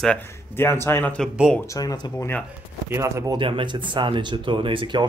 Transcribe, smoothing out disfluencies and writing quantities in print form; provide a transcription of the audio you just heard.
Djem, qa jena të bo, qa jena të bo nja, jena të bo, djem, me qëtë senin që të, nëjse kjo.